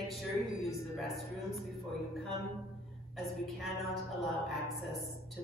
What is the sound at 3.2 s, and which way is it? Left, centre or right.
A man's voice, centre.